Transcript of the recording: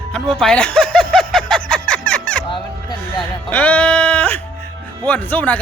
หันบ่ไปแล้ว ว่ามันขึ้นได้แล้ว เออ วนซุ่มนะ